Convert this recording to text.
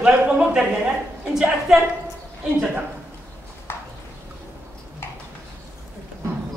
دوای خۆم وەک دەرهێنەر، ئینجا ئەکتەر، ئینجا دەق.